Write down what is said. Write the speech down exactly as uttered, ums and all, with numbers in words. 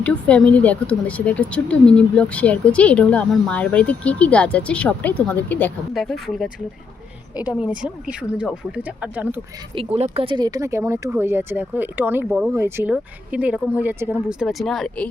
YouTube family, দেখো তোমাদের সাথে একটা ছোট্ট mini blog share করছি। এটা হলো আমার মায়ের বাড়িতে কী কী গাছ আছে সবটাই তোমাদেরকে দেখাবো। দেখো এই ফুল গাছগুলোকে, এটা আমি এনেছিলাম, কি সুন্দর জবা ফুলটা হচ্ছে। আর জানো তো এই গোলাপ গাছের এটা না কেমন একটু হয়ে যাচ্ছে, দেখো এটা অনেক বড় হয়েছিল কিন্তু এরকম হয়ে যাচ্ছে কেন বুঝতে পারছি না। আর এই।